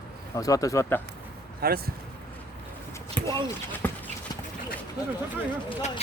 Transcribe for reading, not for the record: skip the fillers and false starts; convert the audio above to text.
좋았다, 좋았다. 잘했어.